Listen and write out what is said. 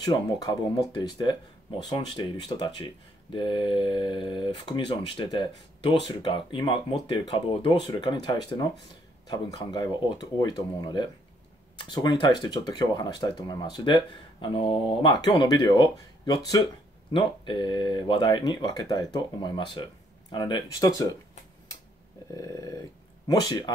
ちろんもう株を持っていて、もう損している人たちで、含み損しててどうするか、今持っている株をどうするかに対しての多分考えは多いと思うので、そこに対してちょっと今日は話したいと思います。で、まあ、今日のビデオを4つの話題に分けたいと思います。なので、1つ、もし